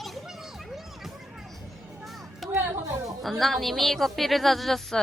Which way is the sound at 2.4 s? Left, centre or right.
Centre.